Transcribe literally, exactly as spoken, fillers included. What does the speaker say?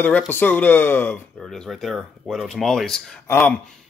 Another episode of, there it is right there, Weto Tamales. Um,